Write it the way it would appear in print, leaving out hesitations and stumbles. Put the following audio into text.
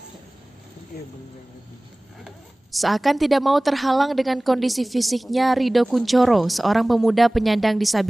Seakan tidak mau terhalang dengan kondisi fisiknya, Rido Kuncoro, seorang pemuda penyandang disabilitas.